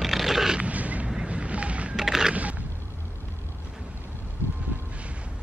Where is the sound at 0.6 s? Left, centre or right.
Right.